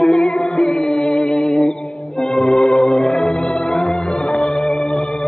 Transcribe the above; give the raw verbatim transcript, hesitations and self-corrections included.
نسيت.